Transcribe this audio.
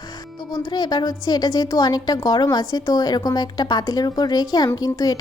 তো বন্ধুরা, এবার হচ্ছে এটা যেহেতু অনেকটা গরম আছে, তো এরকম একটা পাতিলের উপর রেখে আমি কিন্তু এটা